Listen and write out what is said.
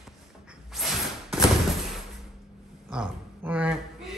Oh, all right.